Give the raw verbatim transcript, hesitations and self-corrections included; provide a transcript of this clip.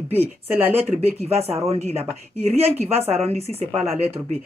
B, c'est la lettre B qui va s'arrondir là-bas. Il n'y a rien qui va s'arrondir si ce n'est pas la lettre B.